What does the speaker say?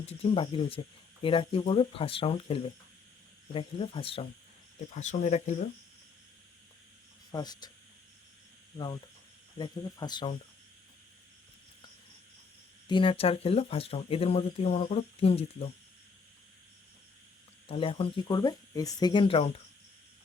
দুটি টিম বাকি রয়েছে, এরা কী করবে? ফার্স্ট রাউন্ড খেলবে। এরা খেলবে ফার্স্ট রাউন্ড। তো ফার্স্ট রাউন্ড এরা খেলবে, ফার্স্ট রাউন্ড এরা খেলবে ফার্স্ট রাউন্ড। 3 আর 4 খেললো ফার্স্ট রাউন্ড। এদের মধ্যে থেকে মনে করো 3 জিতলো, তাহলে এখন কি করবে? এই সেকেন্ড রাউন্ড।